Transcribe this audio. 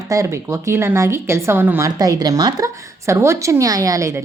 ಇರಬೇಕು. ವಕೀಲನಾಗಿ ಕೆಲಸವನ್ನು ಮಾಡ್ತಾ ಇದ್ದರೆ ಮಾತ್ರ ಸರ್ವೋಚ್ಚ ನ್ಯಾಯಾಲಯದಲ್ಲಿ.